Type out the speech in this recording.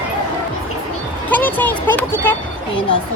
Can you change paper ticket?